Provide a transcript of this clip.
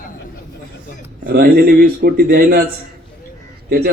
राहिलेले 20 कोटी द्यायनाच. त्याच्या.